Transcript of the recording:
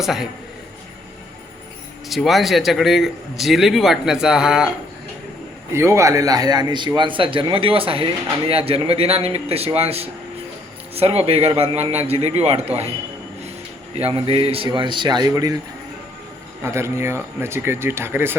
आहे. शिवांश याच्याकडे जिलेबी वाटण्याचा हा योग आलेला आहे आणि शिवांशचा जन्मदिवस आहे आणि या जन्मदिनानिमित्त शिवांश सर्व बेघर बांधवांना जिलेबी वाढतो आहे. यामध्ये शिवांशचे आईवडील आदरणीय नचिकेतजी ठाकरे सर.